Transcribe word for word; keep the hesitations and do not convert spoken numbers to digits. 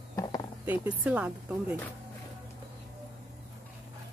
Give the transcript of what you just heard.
Tem pra esse lado também.